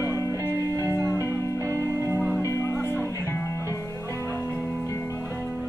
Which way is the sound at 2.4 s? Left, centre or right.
Left.